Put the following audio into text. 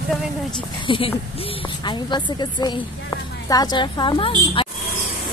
एकदमै नजिक। हामी बसेको चाहिँ ताजरफामा।